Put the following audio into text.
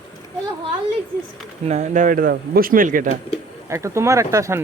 না দাও, এটা দাও, বুশ মিল্ক। এটা একটা তোমার, একটা।